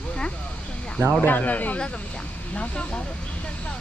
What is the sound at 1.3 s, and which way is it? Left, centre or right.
Speech, left.